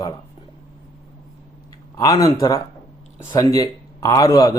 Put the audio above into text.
ಆನಂತರ ಸಂಜೆ 6 ಆದ.